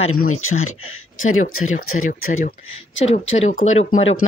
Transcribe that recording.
Царь мой, царь. Царек, царек, царек, царек. Царек, царек, ларек, марек.